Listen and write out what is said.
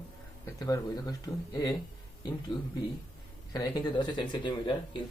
লিখতে পারবো is to A into B। এখানে এ কিন্তু দেওয়া আছে 10 সেন্টিমিটার, কিন্তু।